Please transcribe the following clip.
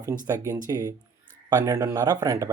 Inch తగ్గించి 12.5 front.